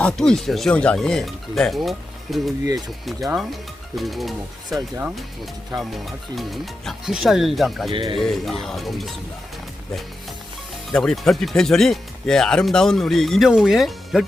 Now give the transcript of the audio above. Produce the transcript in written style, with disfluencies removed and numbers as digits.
아, 또 있어요, 수영장이. 네. 또 있고, 그리고 위에 족구장, 그리고 뭐 풋살장, 뭐 기타 뭐 할 수 있는. 야, 풋살장까지. 예, 야, 너무 좋습니다. 네. 자, 우리 별빛 펜션이 예, 아름다운 우리 임영웅의 별빛.